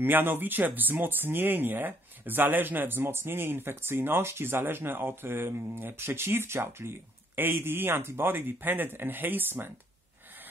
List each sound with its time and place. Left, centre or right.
0.0 s speech: right